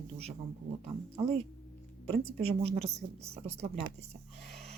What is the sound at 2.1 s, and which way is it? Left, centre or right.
Speech, right.